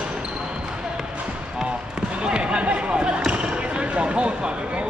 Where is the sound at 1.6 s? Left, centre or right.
Right.